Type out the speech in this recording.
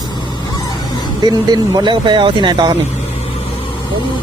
ดินหมดแล้วไปเอาที่ไหนต่อครับนี่ ผม